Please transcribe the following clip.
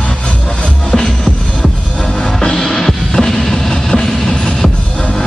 (no speech)